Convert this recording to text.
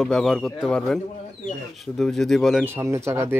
ব্যবহার করতে পারবেন। শুধু যদি বলেন সামনে চাকা দিয়ে।